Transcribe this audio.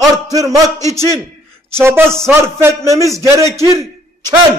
Arttırmak için çaba sarf etmemiz gerekirken.